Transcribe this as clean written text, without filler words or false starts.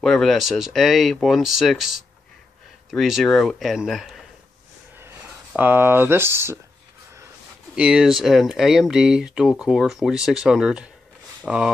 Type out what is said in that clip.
Whatever that says, A1630N. This is an AMD dual core 4600.